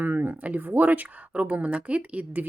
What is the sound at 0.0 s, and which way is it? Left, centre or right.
Speech, right.